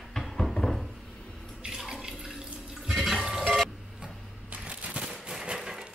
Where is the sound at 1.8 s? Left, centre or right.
Centre.